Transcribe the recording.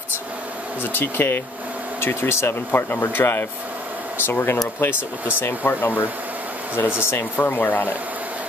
Is a TK237 part number drive, so we're going to replace it with the same part number because it has the same firmware on it.